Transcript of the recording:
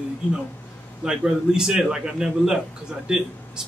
You know, like Brother Lee said, like I never left, because I didn't.